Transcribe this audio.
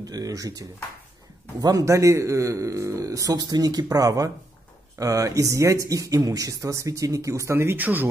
Жители. Вам дали собственники право изъять их имущество, светильники, установить чужое.